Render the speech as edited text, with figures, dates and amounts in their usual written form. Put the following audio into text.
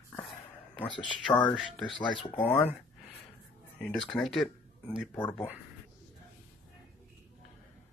Once it's charged, this lights will go on. You disconnect it, and be portable.